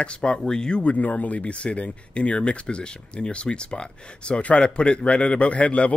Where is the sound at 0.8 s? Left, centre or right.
Left.